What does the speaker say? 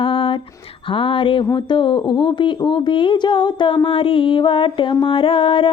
હારે હું તો ઊભી ઊભી જોઉં તમારી વાટ મારા.